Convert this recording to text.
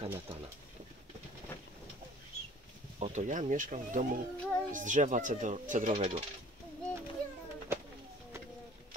Natana. Oto ja mieszkam w domu z drzewa cedrowego.